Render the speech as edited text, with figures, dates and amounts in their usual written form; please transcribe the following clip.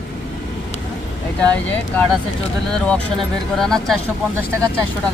এটা এই যে কার্ড আছে 14 লেদার অকশনে বের করে আনা, 450 টাকা, 400 টাকা।